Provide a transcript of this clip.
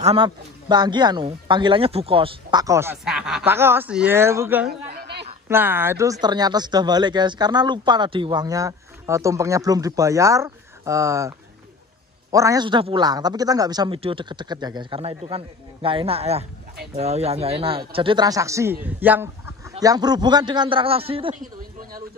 Sama Mbak Anggi anu, panggilannya Bukos, Pak Kos. Pak Kos, iya bukan. Nah, itu ternyata sudah balik, guys, karena lupa tadi uangnya, tumpengnya belum dibayar, orangnya sudah pulang. Tapi kita nggak bisa video deket-deket ya, guys, karena itu kan nggak enak ya. Ya, nggak enak. Jadi transaksi yang berhubungan dengan transaksi itu.